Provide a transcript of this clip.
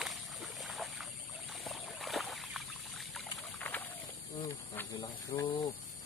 Alhamdulillah, bro.